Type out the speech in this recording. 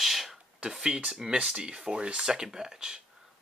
Defeat Misty for his second badge.